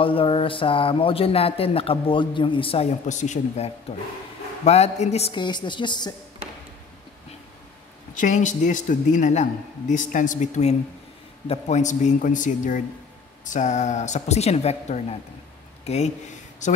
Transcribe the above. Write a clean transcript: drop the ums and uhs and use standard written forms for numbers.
Color sa module natin, naka-bold yung isa, yung position vector. But in this case, let's just change this to D na lang, distance between the points being considered sa position vector natin. Okay? So